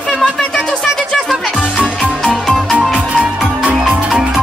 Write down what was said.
Fais-moi péter tout ça, DJ, s'il te plaît.